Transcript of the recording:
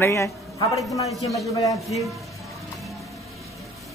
Ay.